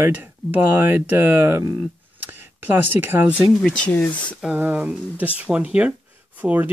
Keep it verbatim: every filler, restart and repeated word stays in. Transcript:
By the um, plastic housing, which is um, this one here for the.